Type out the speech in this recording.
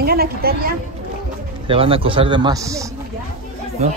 Vengan a quitar ya. Se van a acusar de más, ¿no?